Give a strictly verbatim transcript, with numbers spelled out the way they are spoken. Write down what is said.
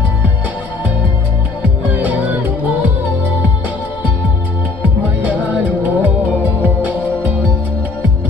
Моя любовь, моя любовь.